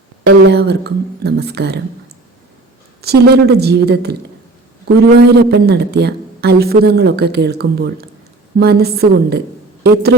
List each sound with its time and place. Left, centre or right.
0.3 s a woman's voice: right
3.0 s a woman's voice: right
5.3 s a woman's voice: right